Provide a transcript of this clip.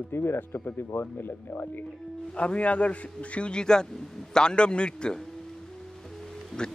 भी राष्ट्रपति भवन में लगने वाली है। अभी अगर शिव जी का तांडव नृत्य।